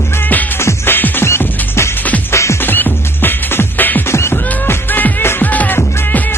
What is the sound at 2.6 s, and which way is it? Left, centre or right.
Music, left.